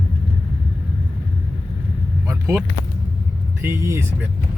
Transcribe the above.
วันพุธ ที่ 21